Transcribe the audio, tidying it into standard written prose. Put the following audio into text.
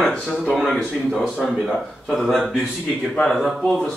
Na Kinshasa tomonaka soki moto azosambela, soit aza dessus quelque part, aza pauvre.